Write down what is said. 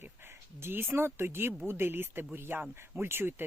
Дійсно, тоді буде лізти бур'ян. Мульчуйте.